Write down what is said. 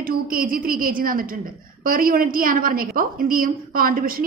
2 kg 3 kg തന്നിട്ടുണ്ട്. Per unit ആണ് പറഞ്ഞേക്കുന്നത്. അപ്പോൾ എന്ത് ചെയ്യും? കോൺട്രിബ്യൂഷൻ.